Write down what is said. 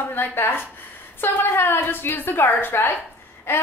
Something like that. So I went ahead and I just used the garbage bag. And